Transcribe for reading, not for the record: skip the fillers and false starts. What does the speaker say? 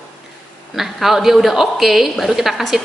Nah, kalau dia udah oke, baru kita kasih.